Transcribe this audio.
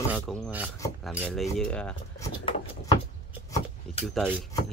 Nữa cũng làm vài ly với chú Tư.